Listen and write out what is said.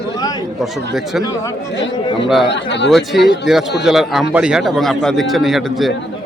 দর্শক দেখছেন, আমরা রয়েছি দিনাজপুর জেলার আমবাড়িহাট এবং আপনারা দেখছেন এই হাটের যে